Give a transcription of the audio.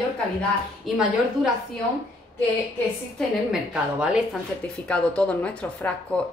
Calidad y mayor duración que existe en el mercado, ¿vale? Están certificados todos nuestros frascos.